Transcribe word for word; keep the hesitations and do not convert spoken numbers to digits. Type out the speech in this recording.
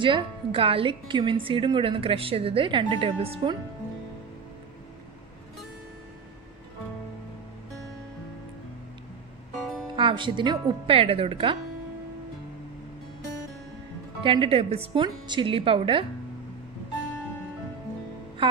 Garlic, cumin സീഡും കൂടെ ഒന്ന് crush ചെയ്തത് രണ്ട് ടേബിൾ സ്പൂൺ. ആവശ്യത്തിന് ഉപ്പ് ആഡ് ചെയ്ത് കൊടുക്കുക. രണ്ട് table spoon chilli powder.